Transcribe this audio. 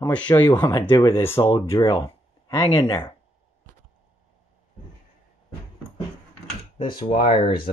I'm going to show you what I'm going to do with this old drill. Hang in there. This wire is